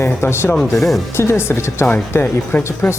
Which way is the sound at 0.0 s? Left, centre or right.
Left.